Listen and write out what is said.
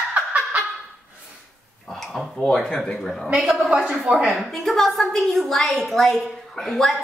I'm full. I can't think right now. Make up a question for him. Think about something you like. Like, what